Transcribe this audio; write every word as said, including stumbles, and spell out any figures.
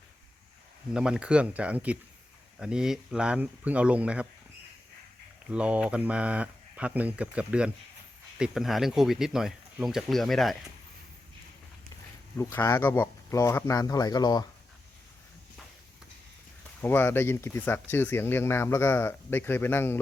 น้ำมันเครื่องจากอังกฤษ อันนี้ร้านเพิ่งเอาลงนะครับ รอกันมาพักหนึ่งเกือบเกือบเดือน ติดปัญหาเรื่องโควิดนิดหน่อย ลงจากเรือไม่ได้ ลูกค้าก็บอกรอครับนานเท่าไหร่ก็รอ เพราะว่าได้ยินกิตติศักดิ์ชื่อเสียงเรียงนาม แล้วก็ได้เคยไปนั่ง